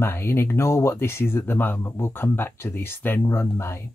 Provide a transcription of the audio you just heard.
Main. Ignore what this is at the moment, we'll come back to this, then run main.